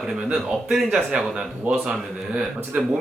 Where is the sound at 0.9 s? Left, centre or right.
Right.